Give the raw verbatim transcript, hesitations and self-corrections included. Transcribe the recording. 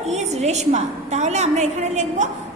Is Reshma? তাহলে আমরা এখানে লিখব।